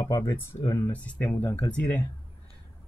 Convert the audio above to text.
Apă aveți în sistemul de încălzire.